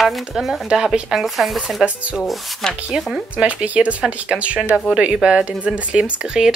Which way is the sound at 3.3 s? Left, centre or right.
Right.